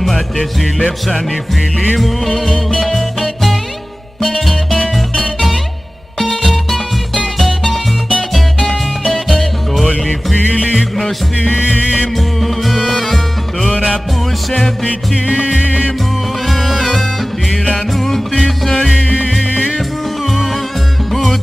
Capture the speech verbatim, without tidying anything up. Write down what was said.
Μα και ζήλεψαν οι φίλοι μου. Όλοι οι φίλοι γνωστοί μου, τώρα που είσαι δικοί μου, τυραννούν τη ζωή μου.